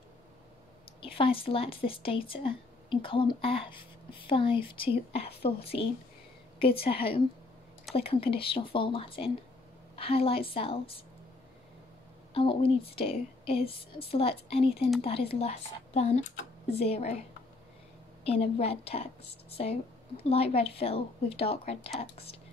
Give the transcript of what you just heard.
If I select this data in column F5 to F14, go to Home, click on Conditional Formatting, highlight cells, and what we need to do is select anything that is less than 0 in a red text, so light red fill with dark red text.